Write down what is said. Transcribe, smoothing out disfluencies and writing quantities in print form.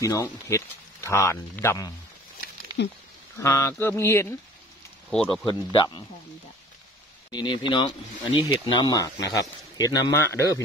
พี่น้อง เห็ดถ่านดำ หาก็มีเห็น โพดว่าเพิ่นดำ ถ่านดำ นี่พี่น้อง อันนี้เห็ดน้ำหมากนะครับ เห็ดน้ำมะเด้อพี่